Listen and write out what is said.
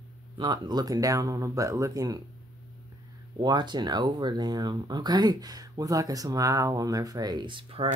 Not looking down on them, but watching over them, okay? With like a smile on their face.